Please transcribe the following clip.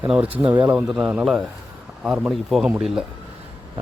ஏன்னா ஒரு சின்ன வேலை வந்துட்டனால 6 மணிக்கு போக முடியல.